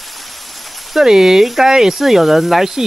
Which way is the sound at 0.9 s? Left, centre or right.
Centre.